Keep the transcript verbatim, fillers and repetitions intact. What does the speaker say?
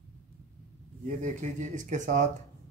ये देख लीजिए, इसके साथ।